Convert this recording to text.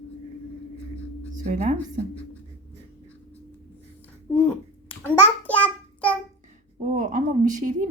Söyler misin? Bak yaptım. Oo, ama bir şey değil.